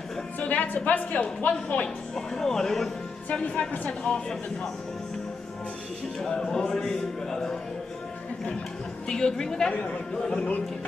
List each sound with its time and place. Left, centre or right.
0.4 s a woman's voice: left
2.1 s a man's voice: centre
3.3 s a woman's voice: left
4.0 s a man's voice: centre
6.2 s a man's voice: centre
9.1 s a man's voice: centre
10.3 s a woman's voice: left